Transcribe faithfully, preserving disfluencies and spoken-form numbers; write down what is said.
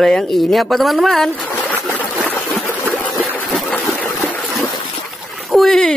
Yang ini apa teman-teman? Wih.